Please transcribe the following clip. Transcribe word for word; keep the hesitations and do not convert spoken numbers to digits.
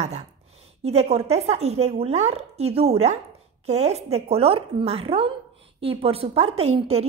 Y de corteza irregular y dura, que es de color marrón y por su parte interior.